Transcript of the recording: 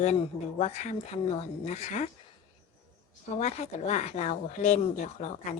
นหรือว่าข้ามถนนนะคะ เพราะว่าถ้าเกิดว่าเราเล่นหยอกล้อกัน